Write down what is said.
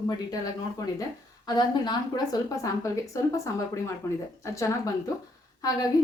ತುಂಬ ಡೀಟೇಲಾಗಿ ನೋಡ್ಕೊಂಡಿದ್ದೆ. ಅದಾದಮೇಲೆ ನಾನು ಕೂಡ ಸ್ವಲ್ಪ ಸ್ಯಾಂಪಲ್ಗೆ ಸ್ವಲ್ಪ ಸಾಂಬಾರು ಪುಡಿ ಮಾಡ್ಕೊಂಡಿದ್ದೆ. ಅದು ಚೆನ್ನಾಗಿ ಬಂತು. ಹಾಗಾಗಿ.